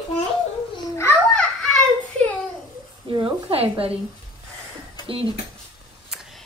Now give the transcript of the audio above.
You're okay, buddy.